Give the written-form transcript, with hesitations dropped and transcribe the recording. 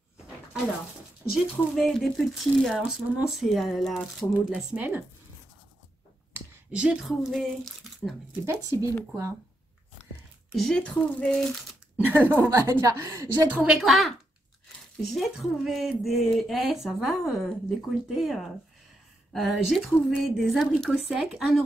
Alors, j'ai trouvé des petits... En ce moment, c'est la promo de la semaine. J'ai trouvé... Non, mais t'es bête, Sybille, ou quoi? J'ai trouvé... On va dire... J'ai trouvé quoi? J'ai trouvé des... Eh, ça va, décolleté. J'ai trouvé des abricots secs, 1,50 €.